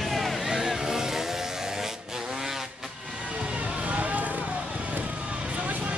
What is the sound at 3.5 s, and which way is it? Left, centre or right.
Vehicle, right.